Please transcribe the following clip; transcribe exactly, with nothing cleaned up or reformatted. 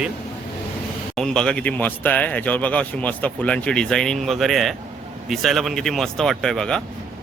गाऊन बघा किती मस्त आहे. ह्याच्यावर बघा, अशी मस्त फुलांची डिझायनिंग वगैरे आहे. दिसायला पण किती मस्त वाटतोय बघा.